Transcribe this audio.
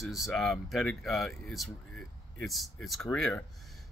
Its career.